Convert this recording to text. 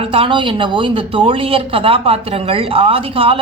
தானோ என்னவோ இந்த தோழியர் கதாபாத்திரங்கள் ஆதிகால.